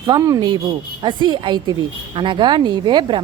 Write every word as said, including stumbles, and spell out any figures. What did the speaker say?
త్వం నీవు, అసి ఐతివి అనగా నీవే బ్రహ్మ.